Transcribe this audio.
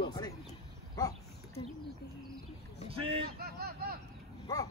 Allez, va. Bougez. Va.